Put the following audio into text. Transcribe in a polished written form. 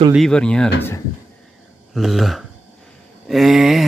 Liver यहाँ रहेछ। ल ए।